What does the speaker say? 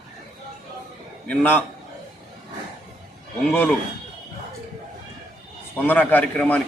నిన్న ఒంగోలు స్పందన కార్యక్రమానికి.